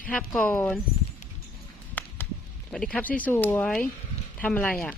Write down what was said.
ครับก่อน สวัสดีครับสวยๆทำอะไรอ่ะ